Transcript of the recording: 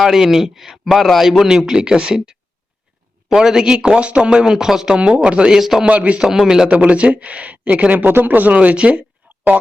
RNA বা ribo nucleic acid. পরে দেখি ক স্তম্ভ এবং খ স্তম্ভ, অর্থাৎ এ স্তম্ভ আর বি স্তম্ভ মেলাতে বলেছে। এখানে প্রথম প্রশ্ন রয়েছে,